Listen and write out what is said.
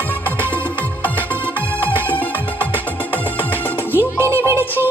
ఇంటిని విడిచి.